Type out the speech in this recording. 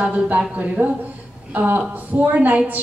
Travel back गरेर 4 nights.